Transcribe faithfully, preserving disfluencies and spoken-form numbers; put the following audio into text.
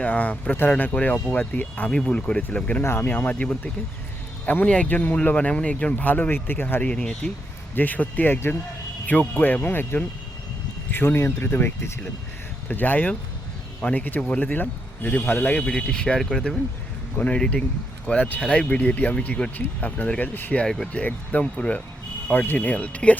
প্রতারণা করে অপবাদ দিয়ে আমি ভুল করেছিলাম, কেননা আমি আমার জীবন থেকে এমনই একজন মূল্যবান, এমনই একজন ভালো ব্যক্তিকে হারিয়ে নিয়েছি যে সত্যি একজন যোগ্য এবং একজন সুনিয়ন্ত্রিত ব্যক্তি ছিলেন। তো যাই হোক, অনেক কিছু বলে দিলাম। যদি ভালো লাগে ভিডিওটি শেয়ার করে দেবেন। কোনো এডিটিং করা ছাড়াই ভিডিওটি আমি কী করছি আপনাদের কাছে শেয়ার করছি, একদম পুরো অরিজিনাল, ঠিক আছে।